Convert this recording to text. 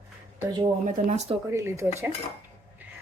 તો જો, અમે તો નાસ્તો કરી લીધો છે.